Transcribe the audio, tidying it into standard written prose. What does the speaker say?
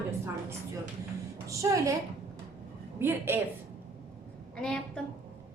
Göstermek istiyorum. Şöyle bir ev. Anne yaptım.